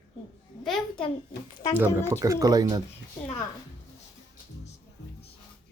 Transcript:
Był tam w tamtym Dobra, pokaż odcinku. Kolejne. No.